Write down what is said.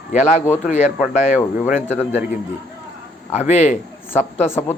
ఎలా గోతులు ఏర్పడ్డాయో వివరించడం జరిగింది. అవే సప్త సముద్ర.